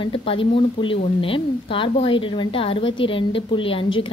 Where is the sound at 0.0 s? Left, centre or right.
Left.